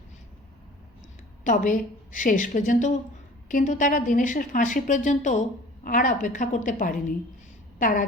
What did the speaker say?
তবে শেষ পর্যন্ত কিন্তু তারা দীনেশের ফাঁসি পর্যন্ত আর অপেক্ষা করতে পারেনি। তার।